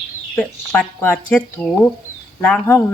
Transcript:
ปัดกวาดเช็ดถู ล้างห้อง